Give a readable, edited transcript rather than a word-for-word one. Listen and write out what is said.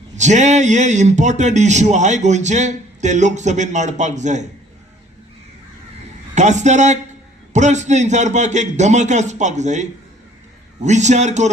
जे हे important issue आहाय गोंयचे ते लोकसभेन मांडपाक जाय. खासदाराक प्रश्न विचारपाक एक धमक आसपाक जाय, विचार.